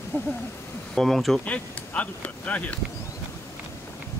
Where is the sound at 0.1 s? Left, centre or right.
Left.